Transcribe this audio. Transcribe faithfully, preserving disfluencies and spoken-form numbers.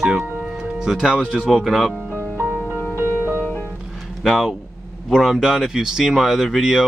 Too. So the tablet's just woken up. Now, when I'm done, if you've seen my other video,